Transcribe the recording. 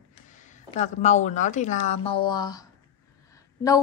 Và cái màu của nó thì là màu nâu.